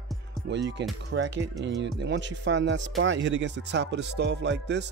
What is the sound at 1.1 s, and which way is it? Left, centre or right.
Speech, right.